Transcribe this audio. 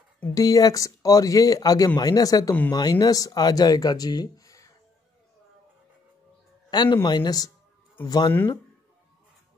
dx, और ये आगे माइनस है तो माइनस आ जाएगा जी n minus 1।